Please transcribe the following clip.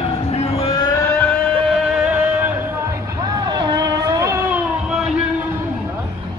Over you.